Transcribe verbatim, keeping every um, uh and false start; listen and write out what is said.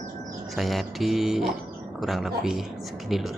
Saya di kurang lebih segini lur.